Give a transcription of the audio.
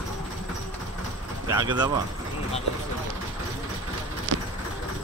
আগে যাবা?